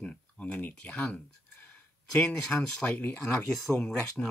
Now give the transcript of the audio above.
Underneath your hand. Turn this hand slightly and have your thumb resting.